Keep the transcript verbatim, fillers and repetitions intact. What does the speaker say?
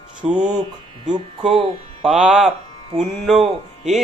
সুখ দুঃখ, পাপ পুণ্য এ।